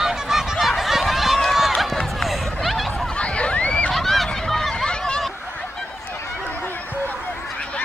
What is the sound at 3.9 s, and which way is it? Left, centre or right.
Honk, centre.